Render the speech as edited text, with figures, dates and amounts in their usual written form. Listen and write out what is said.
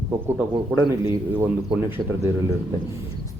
ಒಕ್ಕೂಟ ಕೂಡ ಇಲ್ಲಿ ಈ ಒಂದು ಪುಣ್ಯಕ್ಷೇತ್ರದಲ್ಲಿರುತ್ತೆ.